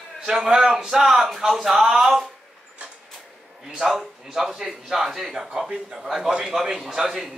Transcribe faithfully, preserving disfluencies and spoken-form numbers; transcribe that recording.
上向三叩首，元首元首先，元首行先。由嗰邊，由係嗰邊嗰邊，元首先。